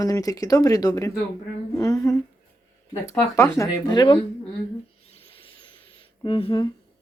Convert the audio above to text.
Вони мені такі добрі-добрі. Добре. Угу. Так пахне, Пахне грибом. Грибом? Мгм. Угу.